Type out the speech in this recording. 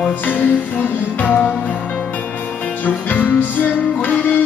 这几冬，将人生为你。